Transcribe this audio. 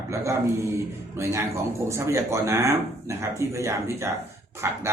แล้วก็มีหน่วยงานของกรมทรัพยากรน้ำนะครับ ที่พยายามที่จะผลักดัน